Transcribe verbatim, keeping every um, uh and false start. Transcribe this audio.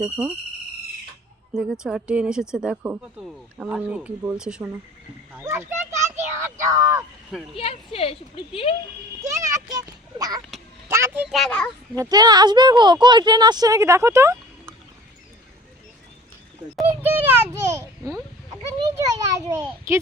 দেখো, দেখেছো? আর ট্রেন এসেছে, দেখো। আমার মেয়ে কি বলছে শোনো। কি আসছে সুপ্রীতি? ট্রেন আসবে গো, কই ট্রেন আসছে নাকি দেখো তো। হুম? কি?